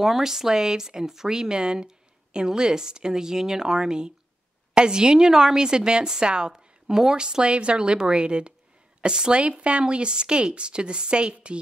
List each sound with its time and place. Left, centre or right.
0.0 s a woman's voice: centre